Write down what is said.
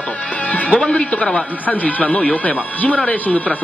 5番グリッドからは31番の横山、藤村レーシングプラス。